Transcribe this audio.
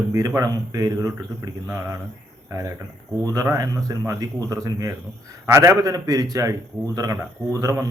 ഗംഭീര പടം പേരുകൾ ഇട്ടിട്ട് പിടിക്കുന്ന ആളാണ് ലാലേട്ടൻ. കൂതറ എന്ന സിനിമ അതികൂതറ സിനിമയായിരുന്നു. അതേപോലെ തന്നെ പെരിച്ചാഴി, കൂതറ കണ്ട കൂതറ വന്നു.